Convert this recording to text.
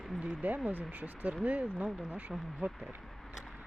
Дійдемо з іншої сторони знов до нашого готелю.